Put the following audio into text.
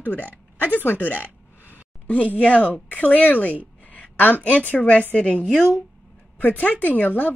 Through that. I just went through that. Yo, clearly, I'm interested in you protecting your loved.